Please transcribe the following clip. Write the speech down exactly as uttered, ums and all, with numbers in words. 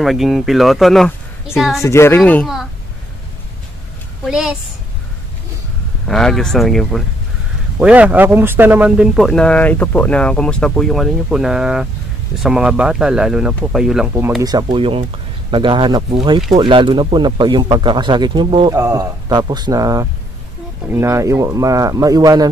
Maging piloto, no? Si, si Ikaw, ano Jeremy. pangarap mo? Pulis. Ah, gusto maging pulis. Kuya, ah, kumusta naman din po na ito po, na kumusta po yung ano niyo po na sa mga bata, lalo na po kayo lang po mag-isa po yung naghahanap buhay po, lalo na po na pag- yung pagkakasakit niyo po, Oo. tapos na na iwa, ma, maiwanan.